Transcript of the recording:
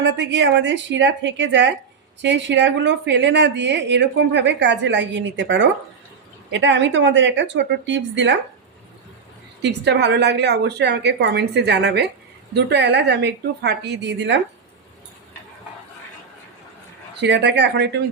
বানাতে গিয়ে আমাদের শিরা থেকে যায়, সেই শিরাগুলো ফেলে না দিয়ে এরকমভাবে কাজে লাগিয়ে নিতে পারো। এটা আমি তোমাদের একটা ছোট টিপস দিলাম। টিপসটা ভালো লাগলে অবশ্যই আমাকে কমেন্টসে জানাবে। দুটো এলাচ আমি একটু ফাটিয়ে দিয়ে দিলাম। শিরাটাকে এখন একটু আমি